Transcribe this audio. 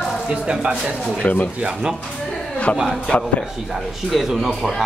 Distemper test ကိုလည်းစစ်ကြည့်အောင်နော်။ Hard pack. ရှိလာလို့ရှိတယ်ဆိုတော့ခေါ်ထား။